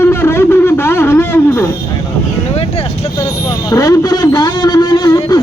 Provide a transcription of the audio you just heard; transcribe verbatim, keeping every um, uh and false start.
ರೈತರಿಗೆ ಬಹಳ ಹೊಣೆಯಾಗಿದೆ. ರೈತರ ಗಾಯದ ಮೇಲೆ ಉಪ್ಪು.